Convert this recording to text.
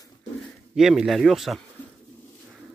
Yemirlər yoxsa.